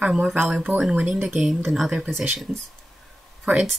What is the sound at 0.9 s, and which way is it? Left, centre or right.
Speech, centre.